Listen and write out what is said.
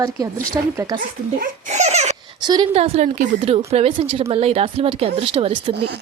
వారికి అదృష్టాన్ని ప్రకాశిస్తుంది. సూర్యుని రాశిలోనికి బుధుడు ప్రవేశించడం వల్ల ఈ రాశుల వారికి అదృష్టం వరిస్తుంది.